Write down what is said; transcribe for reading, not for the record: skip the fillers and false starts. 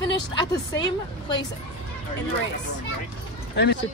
Finished at the same place in the race.